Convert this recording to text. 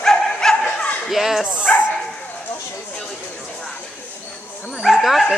Yes. Come on, you got this.